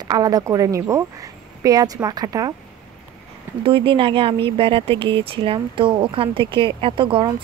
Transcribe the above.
আলাদা করে নিব পেঁয়াজ মাখাটা। 2 দিন আগে আমি বেড়াতে গিয়েছিলাম, তো ওখান থেকে এত গরম।